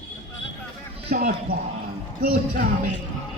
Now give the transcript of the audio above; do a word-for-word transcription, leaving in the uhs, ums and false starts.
Short ball, good timing.